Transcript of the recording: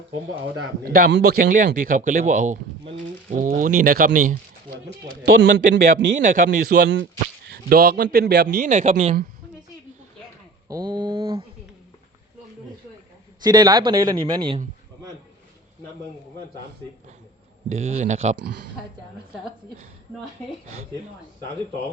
ผมบ่เอาด้ามนี่ ด้ามมันบ่แข็งแรงติครับก็เลยบ่เอา มัน โอ้นี่นะครับนี่ ปวดมันปวด ต้นมันเป็นแบบนี้นะครับ นี่ส่วนดอกมันเป็นแบบนี้นะครับนี่ คุณเมซี่เป็นผู้แกะให้ โอ้ ร่วมด้วยช่วยกัน สิได้หลายปานใดแล้วนี่แม่นี่ ประมาณนับเบิ่งประมาณ30 เด้อนะครับ อาจารย์30หน่อย 30 32